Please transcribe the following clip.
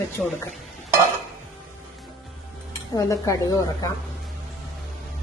വെച്ച് കൊടുക്കാം. ഒന്ന് കടുക് വറക്കാം.